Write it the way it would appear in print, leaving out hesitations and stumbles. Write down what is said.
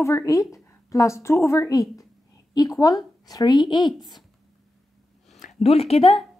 Over 8 plus 2 over 8 equal 3 8. دول كده.